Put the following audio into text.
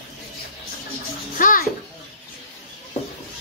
Hi.